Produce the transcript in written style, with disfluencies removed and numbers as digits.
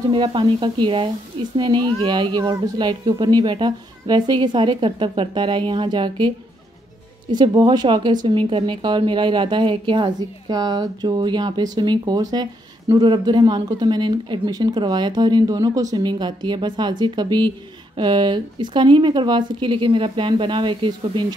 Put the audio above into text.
जो मेरा पानी का कीड़ा है, इसने नहीं गया, ये वाटर स्लाइड के ऊपर नहीं बैठा। वैसे ये सारे करतब करता रहा यहाँ जाके। इसे बहुत शौक़ है स्विमिंग करने का और मेरा इरादा है कि हाजिक का जो यहाँ पे स्विमिंग कोर्स है, नूर और अब्दुलरहमान को तो मैंने एडमिशन करवाया था और इन दोनों को स्विमिंग आती है। बस हाजिक कभी इसका नहीं मैं करवा सकी, लेकिन मेरा प्लान बना हुआ है कि इसको भी।